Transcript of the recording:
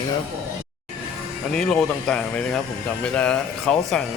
ครับ อันนี้โลต่างๆเลยนะครับ ผมจำไม่ได้แล้วเขาสั่ง